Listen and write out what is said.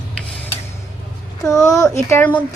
তো এটার মধ্যে।